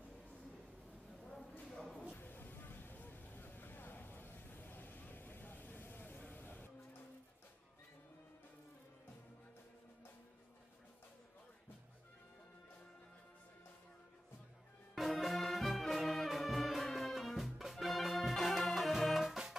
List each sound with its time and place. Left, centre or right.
2.1 s vehicle: left
6.3 s a sound: left
15.0 s music: centre